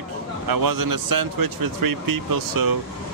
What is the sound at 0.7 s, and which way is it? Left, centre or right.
Speech, right.